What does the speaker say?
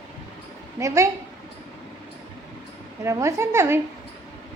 ને ભાઈ, રમો છો ને તમે?